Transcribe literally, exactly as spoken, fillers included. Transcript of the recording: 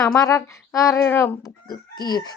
আমার আর আর কি।